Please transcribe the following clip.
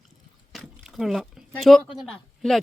കൊള്ളാം. ഇല്ല.